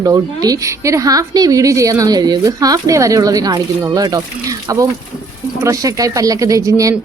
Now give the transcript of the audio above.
Duty. ഞാൻ half day video ചെയ്യാമെന്നാണ് കരുതിയത്. ഹാഫ് ഡേ വരെയുള്ളതേ കാണിക്കുന്നുള്ളൂ കേട്ടോ. അപ്പം ഫ്രഷൊക്കെ പല്ലൊക്കെ തേച്ച് ഞാൻ.